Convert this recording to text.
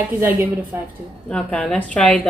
Takis, I give it a 5 too. Okay, let's try the.